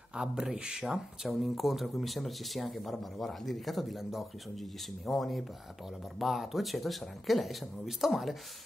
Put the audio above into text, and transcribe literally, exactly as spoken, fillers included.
A Brescia c'è un incontro in cui mi sembra ci sia anche Barbara Baraldi, dedicato a Dylan Dog, ci sono Gigi Simeoni, Paola Barbato, eccetera, sarà anche lei, se non ho visto male.